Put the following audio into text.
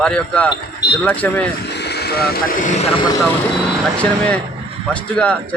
వారి యొక్క నిర్లక్ష్యమే కంటికి కనపడతా ఉంది. తక్షణమే ఫస్ట్గా.